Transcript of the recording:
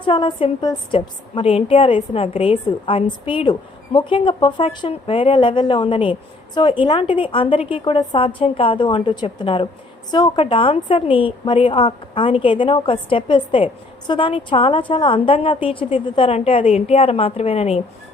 చాలా simple steps. మరి ఎన్టీఆర్ వేసిన గ్రేసు, ఆయన స్పీడు, ముఖ్యంగా పర్ఫెక్షన్ వేరే లెవెల్లో ఉందని, సో ఇలాంటిది అందరికీ కూడా సాధ్యం కాదు అంటూ చెప్తున్నారు. సో ఒక డాన్సర్ని మరి ఆయనకి ఏదైనా ఒక స్టెప్ ఇస్తే సో దాన్ని చాలా చాలా అందంగా తీర్చిదిద్దుతారంటే అది ఎన్టీఆర్ మాత్రమేనని.